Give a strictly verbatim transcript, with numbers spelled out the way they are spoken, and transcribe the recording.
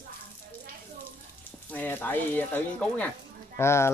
Này tại vì tự nghiên cứu nha. À.